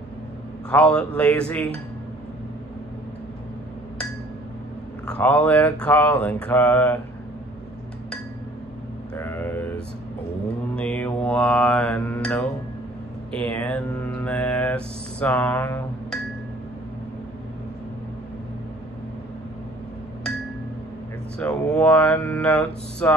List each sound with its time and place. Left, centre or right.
0.7 s mantra: centre
5.0 s mantra: centre
9.1 s vehicle: centre
10.8 s mantra: centre
21.4 s mantra: centre